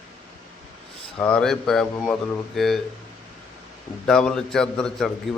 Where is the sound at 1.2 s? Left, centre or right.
Centre.